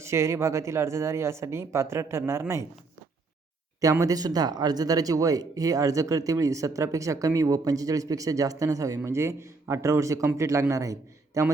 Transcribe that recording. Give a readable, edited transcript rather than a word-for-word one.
शहरी भागातील अर्जदार यासाठी पात्र ठरणार नाहीत. त्यामध्ये सुद्धा अर्जदाराचे वय हे अर्ज करतेवेळी 17पेक्षा कमी व 45पेक्षा जास्त नसावे, म्हणजे 18 वर्षे कंप्लीट लागणार आहेत. त्यामध्ये.